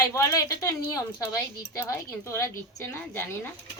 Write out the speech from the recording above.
বলো, এটা তো নিয়ম, সবাই দিতে হয়, কিন্তু ওরা দিচ্ছে না, জানি না।